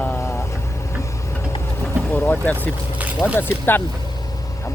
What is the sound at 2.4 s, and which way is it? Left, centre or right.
Speech, left.